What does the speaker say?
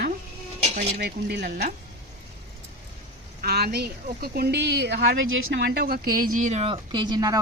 ఒక 20 కుండీలల్లో అది ఒక కుండీ హార్వెస్ట్ చేసినామంటే ఒక కేజీ, కేజీన్నర.